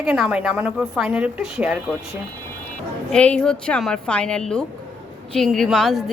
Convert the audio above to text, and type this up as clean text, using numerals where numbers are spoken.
নামানোর পর ফাইনাল লুকটা শেয়ার করছি। এই হচ্ছে আমার ফাইনাল লুক, চিংড়ি মাছ।